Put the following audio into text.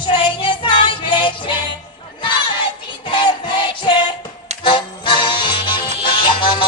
Nie znajdziecie, nawet w internecie.